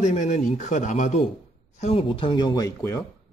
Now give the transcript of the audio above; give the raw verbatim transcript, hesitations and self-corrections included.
되면은 잉크가 남아도 사용을 못하는 경우가 있고요.